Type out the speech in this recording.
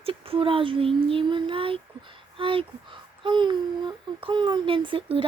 프라 주인님은 아이고 아이고 건강 댄스.